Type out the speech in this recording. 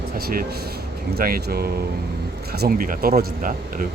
사실 굉장히 좀 가성비가 떨어진다.